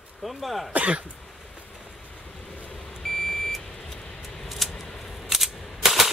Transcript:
Come back.